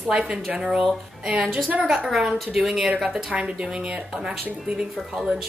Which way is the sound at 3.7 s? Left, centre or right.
Centre.